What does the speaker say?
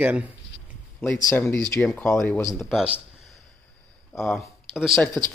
Again, late 70s GM quality wasn't the best. Other side fits.